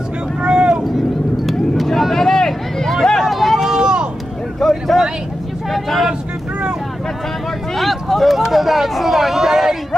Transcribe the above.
Scoop through. Good job, Eddie. Cody, turn. Got time, scoop through. Got time, RT. Still down, still down. You got Eddie.